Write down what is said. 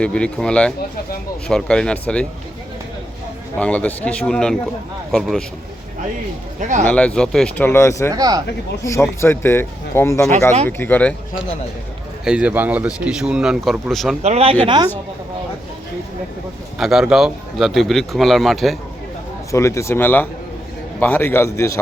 বৃক্ষ মেলায় সরকারি নার্সারি, বাংলাদেশ কৃষি উন্নয়ন কর্পোরেশন। মেলায় যত স্টল রয়েছে সবচাইতে কম দামে গাছ বিক্রি করে এই যে বাংলাদেশ কৃষি উন্নয়ন কর্পোরেশন আগারগাঁও জাতীয় বৃক্ষ মেলার মাঠে চলিতেছে মেলা। বাহারি গাছ দিয়ে।